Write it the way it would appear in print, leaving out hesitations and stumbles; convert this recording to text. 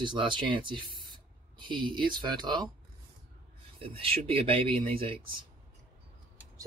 His last chance. If he is fertile, then there should be a baby in these eggs.